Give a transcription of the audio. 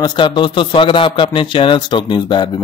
नमस्कार दोस्तों, स्वागत है आपका अपने channel stock news by RB में।